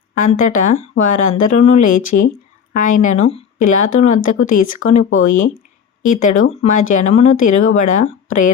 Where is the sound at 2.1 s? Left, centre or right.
Left.